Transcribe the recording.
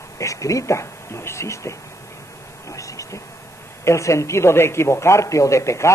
Escrita no existe. No existe. El sentido de equivocarte o de pecar.